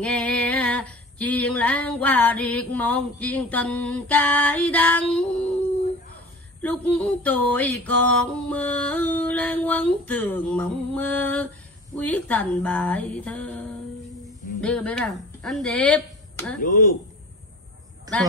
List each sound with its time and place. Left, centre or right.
0.0 s female singing: centre
6.6 s a sound: centre
12.1 s female singing: centre
14.6 s speech: centre
16.6 s speech: left
18.1 s a man's voice: centre